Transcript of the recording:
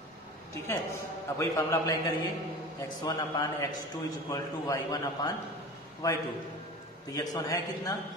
ठीक है, अब वही फार्मूला अप्लाई करिए, x1 upon x2 is equal to y1 upon y2। तो x1 है कितना?